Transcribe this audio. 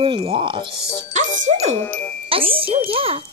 We're lost. Us too. Us too, yeah.